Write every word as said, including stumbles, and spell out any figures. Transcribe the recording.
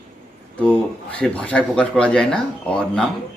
তো সে ভাষায় প্রকাশ করা যায় না। ওর নাম।